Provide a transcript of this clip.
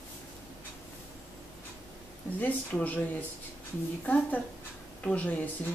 Здесь тоже есть индикатор, тоже есть.